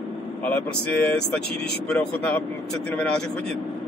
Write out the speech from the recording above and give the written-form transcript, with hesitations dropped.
Ale prostě stačí, když bude ochotná před ty novináře chodit.